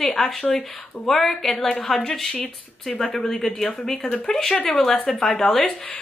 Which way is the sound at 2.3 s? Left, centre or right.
Left.